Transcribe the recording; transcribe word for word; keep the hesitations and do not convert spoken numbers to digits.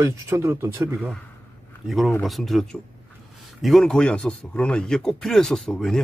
추천드렸던 채비가 이거라고 말씀드렸죠. 이거는 거의 안 썼어. 그러나 이게 꼭 필요했었어. 왜냐?